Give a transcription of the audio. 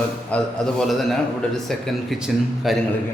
അതുപോലെ തന്നെ ഇവിടെ ഒരു സെക്കൻഡ് കിച്ചൺ കാര്യങ്ങളൊക്കെ.